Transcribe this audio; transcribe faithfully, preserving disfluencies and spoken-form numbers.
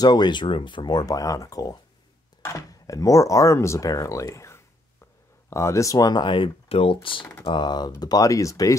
Always room for more Bionicle. And more arms, apparently. Uh, this one I built, uh, the body is based